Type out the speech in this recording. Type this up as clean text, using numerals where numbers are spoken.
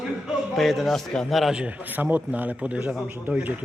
P11 na razie samotna, ale podejrzewam, że dojdzie tu.